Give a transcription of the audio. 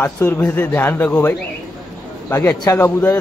700 रुपये से ध्यान रखो भाई। बाकी अच्छा कबूतर है।